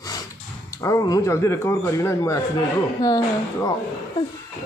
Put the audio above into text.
ଆଉ ମୁଁ ଜଲ୍ଦି ରିକଭର କରିବି ନା ମୋ ଆକ୍ସିଡେଣ୍ଟରୁ। ହଁ। ତ।